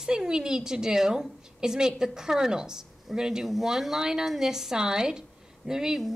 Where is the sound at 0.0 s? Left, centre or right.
Centre.